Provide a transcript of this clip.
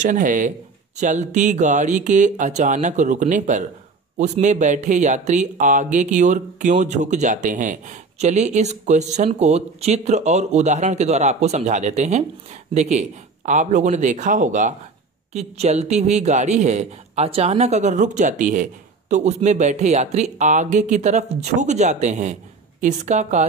Question है, चलती गाड़ी के अचानक रुकने पर उसमें बैठे यात्री आगे की ओर क्यों झुक जाते हैं? चलिए इस क्वेश्चन को चित्र और उदाहरण के द्वारा आपको समझा देते हैं। देखिए, आप लोगों ने देखा होगा कि चलती हुई गाड़ी है, अचानक अगर रुक जाती है तो उसमें बैठे यात्री आगे की तरफ झुक जाते हैं। इसका कारण